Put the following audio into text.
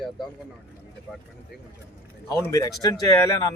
చేద్దాం అనుకున్నామండి మన డిపార్ట్మెంట్ నుంచి కొంచెం. అవును, మీరు ఎక్స్టెండ్ చేయాలి అని.